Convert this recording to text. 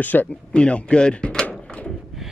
You know, good.